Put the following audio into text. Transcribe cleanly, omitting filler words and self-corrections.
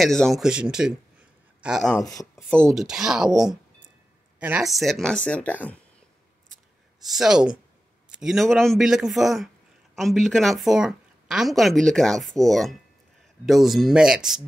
Had his own cushion too. I fold the towel and I sat myself down. So, you know what I'm going to be looking for? I'm going to be looking out for? I'm going to be looking out for those mats.